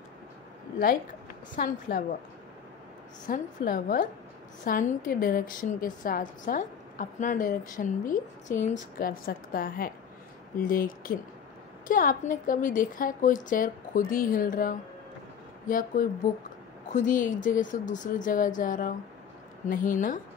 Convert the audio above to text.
Like sunflower. Sunflower सन के direction के साथ साथ अपना डायरेक्शन भी चेंज कर सकता है। लेकिन क्या आपने कभी देखा है कोई चेयर खुद ही हिल रहा हो या कोई बुक खुद ही एक जगह से दूसरी जगह जा रहा हो? नहीं ना।